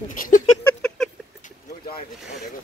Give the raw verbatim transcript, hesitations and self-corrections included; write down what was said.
No diving. Oh, there goes.